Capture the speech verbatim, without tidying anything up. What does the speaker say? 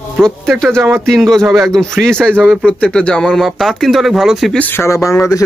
প্রত্যেকটা জামা তিন গজ হবে, একদম ফ্রি সাইজ হবে প্রত্যেকটা জামার মাপ। তাঁত কিন্তু অনেক ভালো থ্রি পিস, সারা বাংলাদেশে।